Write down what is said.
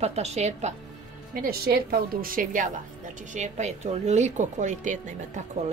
Ta šerpa. Mene šerpa oduševljava. Znači, šerpa je toliko kvalitetna, ima tako